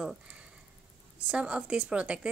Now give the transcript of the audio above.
Some of these protected.